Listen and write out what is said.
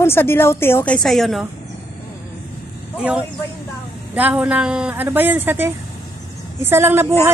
Sa dilaw, te, okay sa'yo, no? Yung iba yung dahon. Dahon ng, ano ba yun siya, te? Isa lang na buhay.